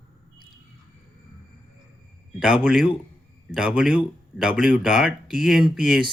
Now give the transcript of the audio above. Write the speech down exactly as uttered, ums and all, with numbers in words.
W W W dot T N P S C.